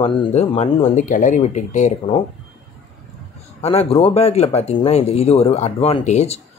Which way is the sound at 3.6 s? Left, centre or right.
Left.